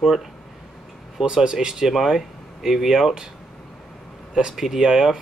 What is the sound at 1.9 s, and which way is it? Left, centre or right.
Speech, centre.